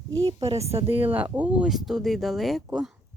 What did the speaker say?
І пересадила ось туди далеко.